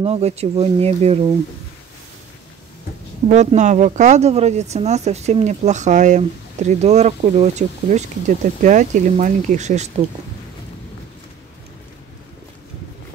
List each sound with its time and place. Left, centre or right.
0.0 s speech: right
3.3 s speech: right